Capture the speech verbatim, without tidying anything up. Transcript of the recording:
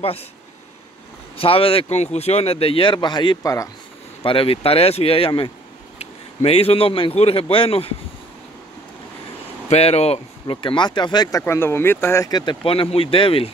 Sabe de conjunciones de hierbas ahí para, para evitar eso, y ella me, me hizo unos menjurjes buenos. Pero lo que más te afecta cuando vomitas es que te pones muy débil.